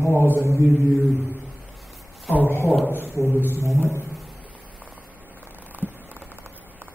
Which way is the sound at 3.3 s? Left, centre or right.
Left.